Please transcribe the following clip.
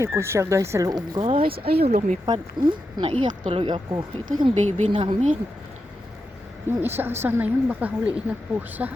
Ko siya, guys, sa loob, guys. Ayaw lumipad. Naiyak tuloy ako. Ito yung baby namin. Yung isa-asa na yun, baka huliin ng pusa.